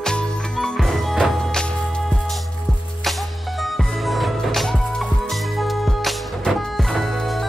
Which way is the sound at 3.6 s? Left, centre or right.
Centre.